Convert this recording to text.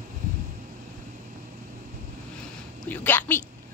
You got me.